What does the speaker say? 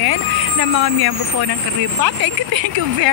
Ng mga miyembro po ng Karipa. Thank you, thank you very